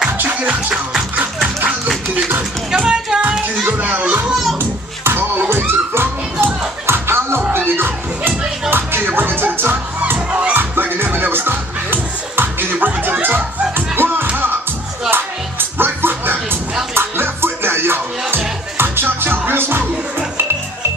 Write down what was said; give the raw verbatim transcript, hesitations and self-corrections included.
Check it out, y'all. How low can you go? Come on, John. Can you go down low? All the way to the floor? How low can you go? Can you bring it to the top? Like you never, never stop? Can you bring it to the top? One hop. Right foot now. Left foot now, y'all. Chop, chop, real smooth.